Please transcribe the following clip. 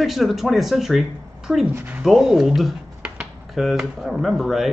Fiction of the 20th century, pretty bold, because if I remember right,